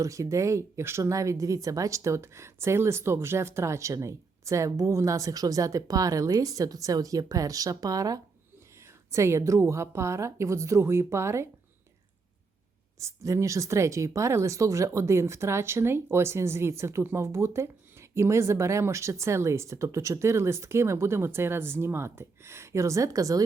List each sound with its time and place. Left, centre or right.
0.0 s speech: right
9.1 s speech: right
13.0 s speech: right